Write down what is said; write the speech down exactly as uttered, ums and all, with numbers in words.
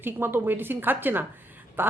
ঠিকমতো মেডিসিন খাচ্ছে না, তা।